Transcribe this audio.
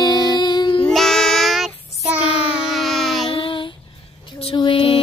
Night sky.